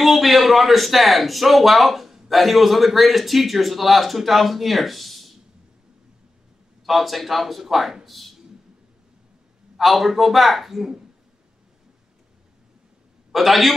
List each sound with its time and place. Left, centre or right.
0.0 s a man's voice: centre
6.9 s a man's voice: centre
9.8 s a man's voice: centre
13.3 s a man's voice: centre